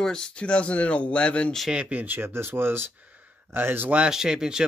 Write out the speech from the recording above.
Stewart's 2011 championship. This was his last championship.